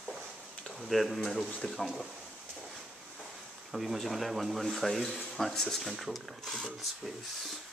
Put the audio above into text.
थोड़ी देर में मैं रूम्स दिखाऊंगा। अभी मुझे मिला है 115 access control lockable space.